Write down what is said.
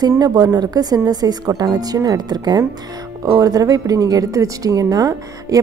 சின்ன பர்னருக்கு சின்ன சைஸ் கொட்டாங்கச்சி நான் எடுத்திருக்கேன். ஒரு தடவை இப்படி நீங்கள் எடுத்து வச்சிட்டிங்கன்னா.